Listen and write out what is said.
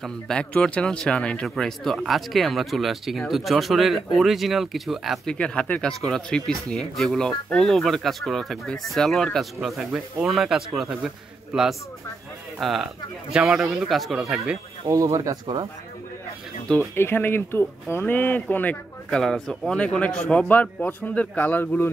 Welcome back to our channel Shahana Enterprise. তো আজকে আমরা চলে আসছি কিন্তু যশোরের অরিজিনাল কিছু অ্যাপ্লিকের হাতের কাজ করা থ্রি পিস নিয়ে, যেগুলো অল ওভার কাজ করা থাকবে, সালোয়ার কাজ করা থাকবে, ওড়না কাজ করা থাকবে, প্লাস জামাটাও কিন্তু কাজ করা থাকবে, অল ওভার কাজ করা। তো এখানে কিন্তু অনেক অনেক কালার আছে, অনেক অনেক সবার পছন্দের কালারগুলো।